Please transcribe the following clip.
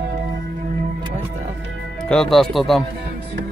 Pois täältä. Katsotaan tota.